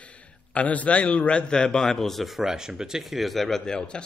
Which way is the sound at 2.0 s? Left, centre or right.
Centre.